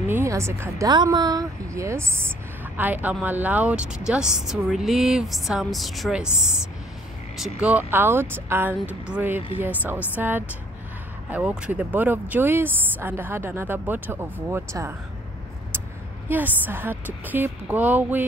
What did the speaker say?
Me as a Kadama, yes, I am allowed to just to relieve some stress, to go out and breathe. Yes, I was sad. I walked with a bottle of juice and I had another bottle of water. Yes, I had to keep going.